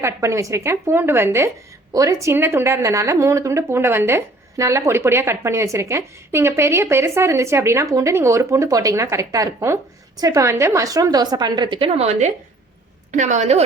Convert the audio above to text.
Cut பண்ணி வச்சுருக்கேன். பூண்டு வந்து ஒரு சின்ன துண்டாக இருந்தனால 3 துண்டு பூண்டை வந்து நல்லா பொடி பொடியாக கட் பண்ணி வச்சுருக்கேன். நீங்கள் பெருசாக இருந்துச்சு அப்படின்னா பூண்டு நீங்கள் ஒரு பூண்டு போட்டிங்கன்னா கரெக்டாக இருக்கும். ஸோ இப்போ வந்து மஷ்ரூம் தோசை பண்ணுறதுக்கு நம்ம வந்து